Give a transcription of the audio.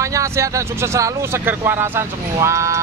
Semuanya sehat dan sukses selalu, seger kewarasan semua.